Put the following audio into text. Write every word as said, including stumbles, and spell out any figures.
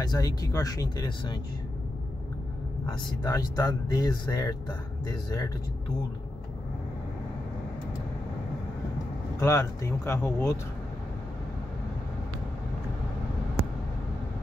Mas aí o que que eu achei interessante? A cidade tá deserta, deserta de tudo. Claro, tem um carro ou outro.